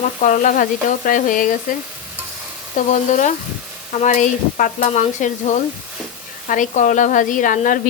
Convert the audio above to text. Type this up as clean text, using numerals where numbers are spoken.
আমার করলা ভাজিটাও প্রায় হয়ে গেছে। তো বন্ধুরা, আমার এই পাতলা মাংসের ঝোল আর এই করলা ভাজি রান্নার।